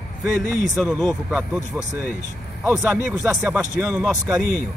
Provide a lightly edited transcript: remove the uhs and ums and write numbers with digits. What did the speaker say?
Feliz Ano Novo para todos vocês. Aos amigos da Sebastiana, nosso carinho.